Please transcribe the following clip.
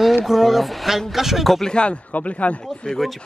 Caiu um cachorro. Complicado, complicado. Pegou tipo.